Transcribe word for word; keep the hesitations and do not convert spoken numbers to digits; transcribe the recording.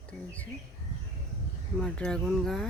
তো এই যে আমার ড্রাগন গাছ।